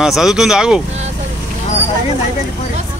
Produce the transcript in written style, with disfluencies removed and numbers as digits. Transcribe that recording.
చదువుతుంది ఆగు.